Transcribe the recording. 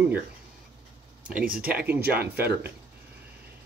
Jr. And he's attacking John Fetterman.